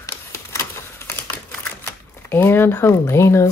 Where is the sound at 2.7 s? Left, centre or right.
Left.